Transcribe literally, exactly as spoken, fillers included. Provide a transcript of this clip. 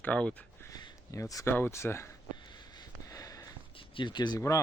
Скаут. І от скаут це тільки зібрав.